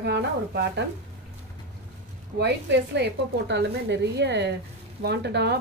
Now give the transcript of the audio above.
அழகான ஒரு pattern. White பேஸில் எப்போ போட்டாலுமே நிறைய வாண்டடாக.